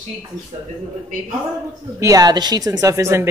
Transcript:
Sheets and stuff, isn't it with babies? Yeah, the sheets and stuff isn't.